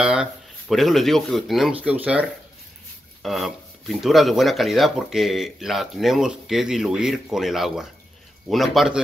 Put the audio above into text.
Por eso les digo que tenemos que usar pinturas de buena calidad, porque la tenemos que diluir con el agua. Una parte.